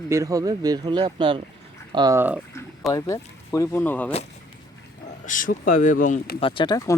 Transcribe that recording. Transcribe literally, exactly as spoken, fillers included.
বের হবে, বের হলে আপনার ওয়াইফের পরিপূর্ণভাবে সুখ পাবে এবং বাচ্চাটা।